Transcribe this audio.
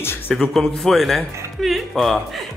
Você viu como que foi, né? Vi. Ó.